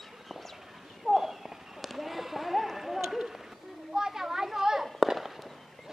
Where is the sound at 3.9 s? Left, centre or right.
Centre.